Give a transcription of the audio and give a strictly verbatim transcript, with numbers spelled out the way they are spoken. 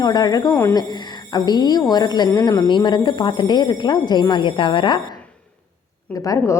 அழகும் ஒன்று. அப்படியே ஓரத்தில் நின்று நம்ம மெய்மறந்து பார்த்துட்டே இருக்கலாம் ஜெயமால்ய தவறா. இங்கே பாருங்க.